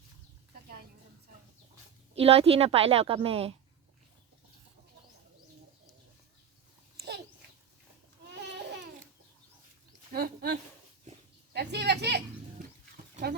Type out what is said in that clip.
อีร้อยทีน่ะไปแล้วกับแม่ แบบซี่แบบซี่.